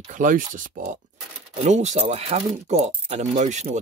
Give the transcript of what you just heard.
Close to spot. And also, I haven't got an emotional